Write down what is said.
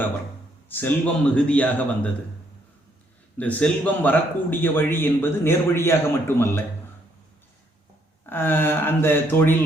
அவர். செல்வம் மிகுதியாக வந்தது. இந்த செல்வம் வரக்கூடிய வழி என்பது நேர்வழியாக மட்டுமல்ல, அந்த தொழில்.